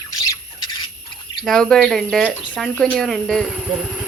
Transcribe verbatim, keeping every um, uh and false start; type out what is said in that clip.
Love bird ഉണ്ട്, sun conure ഉണ്ട്.